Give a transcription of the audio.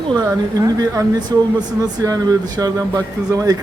Ona hani ünlü bir annesi olması nasıl yani böyle dışarıdan baktığın zaman?